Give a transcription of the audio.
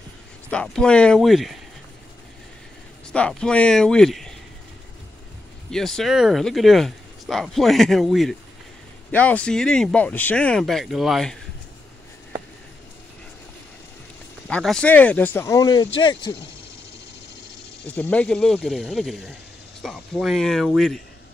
Stop playing with it. Stop playing with it. Yes, sir. Look at that. Stop playing with it. You all see, it ain't brought the shine back to life. Like I said, that's the only objective, is to make it look at there. Look at there. Stop playing with it.